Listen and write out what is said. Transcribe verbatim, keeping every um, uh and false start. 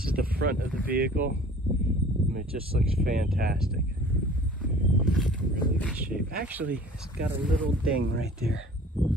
This is the front of the vehicle. I mean, it just looks fantastic. Really good shape. Actually, it's got a little ding right there.